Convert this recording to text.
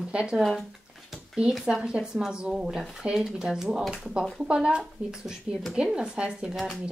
Komplette Beet, sag ich jetzt mal so, oder Feld wieder so aufgebaut, hupala, wie zu Spielbeginn. Das heißt, hier werden wieder